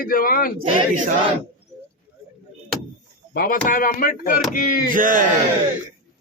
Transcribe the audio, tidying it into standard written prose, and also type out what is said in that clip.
జవాన్ జై కిసాన్. బాబాసాహెబ్ అంబేద్కర్ కి జై.